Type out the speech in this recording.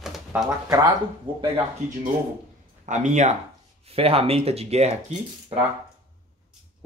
Tá lacrado. Vou pegar aqui de novo a minha ferramenta de guerra aqui para